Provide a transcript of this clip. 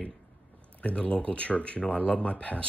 In the local church. You know, I love my pastor.